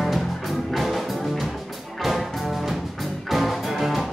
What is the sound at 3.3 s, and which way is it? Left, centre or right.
Music, centre.